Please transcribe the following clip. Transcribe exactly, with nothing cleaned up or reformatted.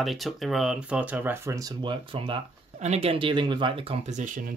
They took their own photo reference and worked from that. And again, dealing with like the composition and